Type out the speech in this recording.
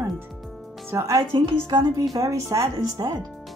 So I think he's gonna be very sad instead.